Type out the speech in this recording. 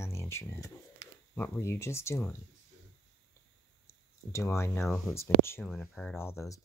On the internet. What were you just doing? Do I know who's been chewing apart all those